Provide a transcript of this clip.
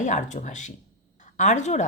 আর্যভাষী। আর্যরা।